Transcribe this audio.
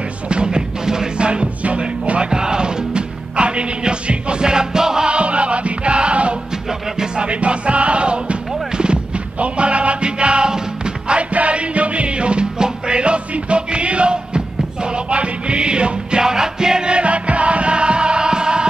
Eso protesto por ese anuncio del Colacao. A mi niño chico se le antoja la Vaticao. Yo creo que se habéis pasado. Toma la Vaticao. Ay, cariño mío, compré los 5 kilos solo pa' mi crío, que ahora tiene la cara.